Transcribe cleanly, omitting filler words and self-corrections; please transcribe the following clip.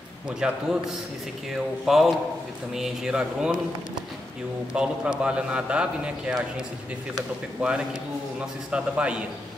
Bom dia a todos, esse aqui é o Paulo, ele também é engenheiro agrônomo, e o Paulo trabalha na ADAB, né, que é a Agência de Defesa Agropecuária aqui do nosso estado da Bahia.